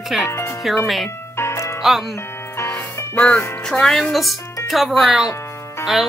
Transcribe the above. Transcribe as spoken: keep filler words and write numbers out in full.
Can't hear me. Um, we're trying this cover out. I